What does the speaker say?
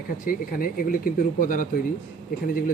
দেখাচ্ছি এখানে এগুলি কিন্তু রূপো দ্বারা তৈরি। এখানে যেগুলো।